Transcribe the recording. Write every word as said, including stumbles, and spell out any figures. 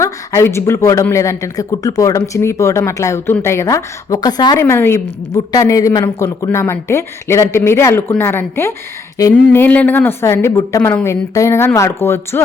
అవి జిబ్బులు పోవడం, లేదంటే కనుక కుట్లు పోవడం, చినిగిపోవడం అట్లా అవుతుంటాయి కదా. ఒక్కసారి మనం ఈ బుట్ట అనేది మనం కొనుక్కున్నామంటే, లేదంటే మీరే అల్లుకున్నారంటే ఎన్నేళ్ళైనా కానీ వస్తుందండి బుట్ట. మనం ఎంతైనా కానీ వాడుకోవచ్చు.